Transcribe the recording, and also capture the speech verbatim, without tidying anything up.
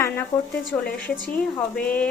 রান্না করতে চলে এসেছি, হবে।